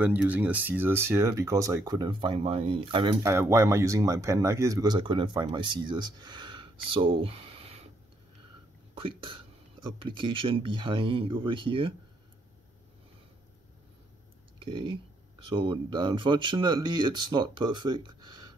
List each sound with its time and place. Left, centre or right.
0.0 s speech: centre; by 7.9 s right
8.9 s speech: right
14.6 s speech: right